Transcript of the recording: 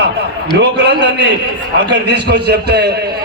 యువకులందరినీ అక్కడ తీసుకొచ్చి చెప్తే.